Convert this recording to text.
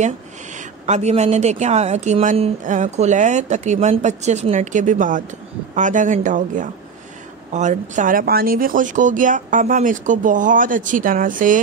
अब ये मैंने देखे कीमा खोला है तकरीबन 25 मिनट के भी बाद, आधा घंटा हो गया और सारा पानी भी खुश्क हो गया। अब हम इसको बहुत अच्छी तरह से